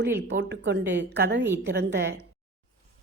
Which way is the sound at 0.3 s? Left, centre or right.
Right.